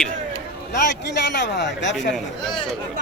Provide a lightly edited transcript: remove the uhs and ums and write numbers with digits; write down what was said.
না, কিনা না ভাই, ব্যবসা। কিনে না, ব্যবসার।